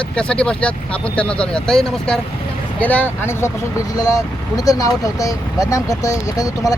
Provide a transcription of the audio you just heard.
कशासाठी बसल्यात आपण त्यांना जाणूया. ताई नमस्कार. गेल्या अनेक दिवसापासून बीड जिल्ह्याला कुणीतरी नाव ठेवतंय, बदनाम करतंय, एखादं तुम्हाला.